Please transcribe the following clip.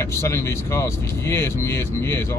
Kept selling these cars for years and years and years.